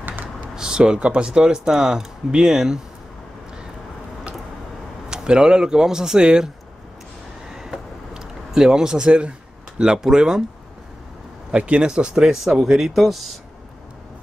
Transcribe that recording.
So, el capacitor está bien. Pero ahora lo que vamos a hacer, le vamos a hacer la prueba aquí en estos tres agujeritos.